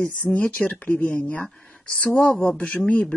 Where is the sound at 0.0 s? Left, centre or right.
Left.